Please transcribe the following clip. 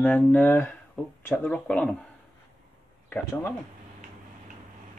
And then we'll check the Rockwell on them. Catch you on that one.